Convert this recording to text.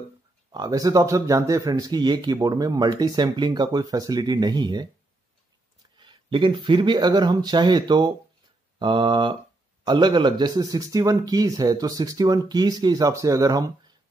वैसे तो आप सब जानते हैं फ्रेंड्स कि ये कीबोर्ड में मल्टी सैम्पलिंग का कोई फैसिलिटी नहीं है, लेकिन फिर भी अगर हम चाहे तो अलग अलग, जैसे 61 कीज है तो 61 कीज के हिसाब से अगर हम